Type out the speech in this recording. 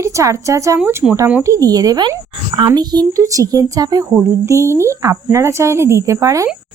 4 চা চামচ মোটামুটি দিয়ে দেবেন। আমি কিন্তু চিকেন চাপে হলুদ দিইনি, আপনারা চাইলে দিতে পারেন।